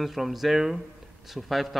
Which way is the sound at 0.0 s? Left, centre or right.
Centre.